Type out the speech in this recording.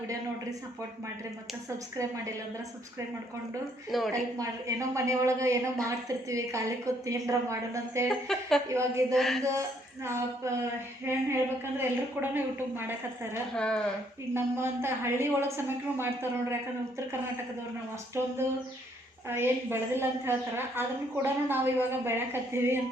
Video ನೋಡ್ರಿ, support ಮಾಡ್ರಿ. ಮತ್ತು ಸಬ್ಸ್ಕ್ರೈಬ್ ಮಾಡಿಲ್ಲ ಅಂದ್ರೆ ಸಬ್ಸ್ಕ್ರೈಬ್ ಮಾಡ್ಕೊಂಡು ನೋಡಿ. ಹೆಲ್ಪ್ ಮಾಡ್ರಿ. ಏನೋ ಮನೆಯೊಳಗೆ ಏನೋ ಮಾಡ್ತಿರ್ತೀವಿ, ಖಾಲಿ ಕೂತ್ ಏನರ ಮಾಡೋಣ ಅಂತೇಳಿ. ಇವಾಗ ಇದೊಂದು ಏನು ಹೇಳ್ಬೇಕಂದ್ರೆ ಎಲ್ಲರೂ ಕೂಡ ಯೂಟ್ಯೂಬ್ ಮಾಡಕತ್ತಾರ. ಈಗ ನಮ್ಮಂತ ಹಳ್ಳಿ ಒಳಗೆ ಸಮೇತನು ಮಾಡ್ತಾರೆ ನೋಡ್ರಿ. ಯಾಕಂದ್ರೆ ಉತ್ತರ ಕರ್ನಾಟಕದವ್ರು ನಾವು ಅಷ್ಟೊಂದು ಏನು ಬೆಳೆದಿಲ್ಲ ಅಂತ ಹೇಳ್ತಾರ. ಆದ್ರೂ ಕೂಡ ನಾವು ಇವಾಗ ಬೆಳಕತ್ತೀವಿ.